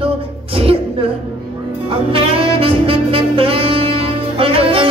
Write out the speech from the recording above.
Tender. A little tender. A little.